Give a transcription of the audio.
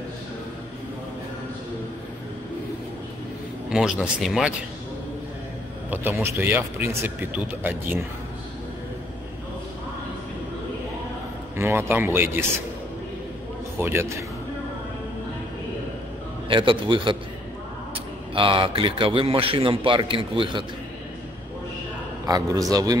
Можно снимать, потому что я, в принципе, тут один. Ну а там ladies ходят. Этот выход, а к легковым машинам паркинг выход, а грузовым.